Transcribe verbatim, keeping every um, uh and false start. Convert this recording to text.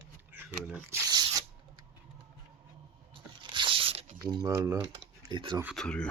Şöyle bunlarla etrafı tarıyor.